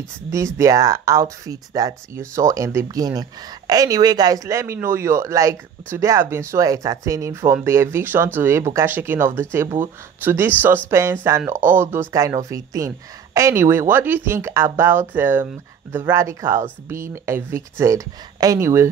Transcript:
This their outfit that you saw in the beginning. Anyway, guys, let me know your, like, today I've been so entertaining, from the eviction to Ebuka shaking of the table to this suspense and all those kind of a thing. Anyway, what do you think about the Radicalz being evicted? Anyway,